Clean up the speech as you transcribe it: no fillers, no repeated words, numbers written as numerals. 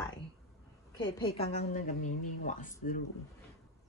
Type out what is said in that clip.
可以配刚刚那个迷你瓦斯炉。